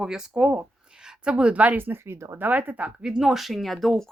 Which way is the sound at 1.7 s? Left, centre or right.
Right.